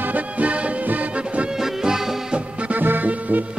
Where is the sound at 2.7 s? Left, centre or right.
Right.